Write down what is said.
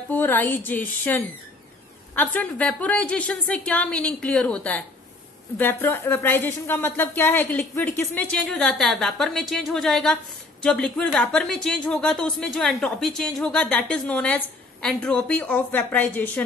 Vaporisation. अब student vaporisation से क्या मीनिंग क्लियर होता है? वेपराइजेशन का मतलब क्या है कि लिक्विड किस में चेंज हो जाता है? वेपर में चेंज हो जाएगा। जब लिक्विड वेपर में चेंज होगा तो उसमें जो एंट्रोपी चेंज होगा that is known as entropy of vaporization.